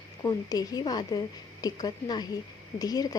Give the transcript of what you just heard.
कोणतेही वादळ टिकत नाही. धीर.